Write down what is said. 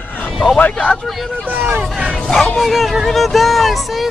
Oh my gosh, we're gonna die! Oh my gosh, we're gonna die! Save